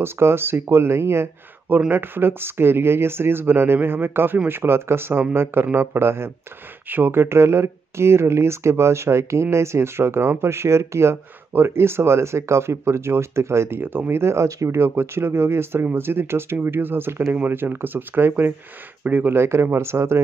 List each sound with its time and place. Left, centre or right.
0.0 s speech: right